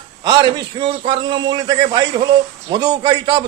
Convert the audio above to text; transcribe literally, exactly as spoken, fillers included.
আর বিষ্ণুর কর্ণমূল থেকে বাইর হলো মধুকৈটভ।